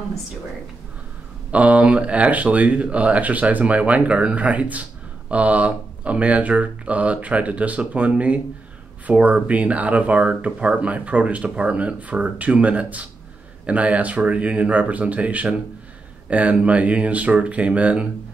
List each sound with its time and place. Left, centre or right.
1.5 s speech: right